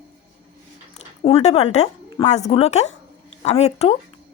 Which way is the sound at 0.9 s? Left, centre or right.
Left.